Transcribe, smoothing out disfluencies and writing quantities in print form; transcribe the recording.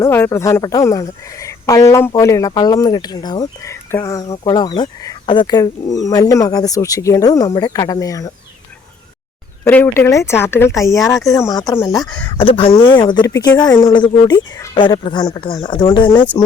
വളരെ പ്രധാനപ്പെട്ട ഒന്നാണ്. പള്ളം പോലെയുള്ള, പള്ളം എന്ന് കേട്ടിട്ടുണ്ടാവും, കുളമാണ്. അതൊക്കെ മലിനമാകാതെ സൂക്ഷിക്കേണ്ടത് നമ്മുടെ കടമയാണ്. പ്രിയ കുട്ടികളെ, ചാർട്ടുകൾ തയ്യാറാക്കുക മാത്രമല്ല, അത് ഭംഗിയായി അവതരിപ്പിക്കുക എന്നുള്ളത് കൂടി വളരെ പ്രധാനപ്പെട്ടതാണ്. അതുകൊണ്ട് തന്നെ.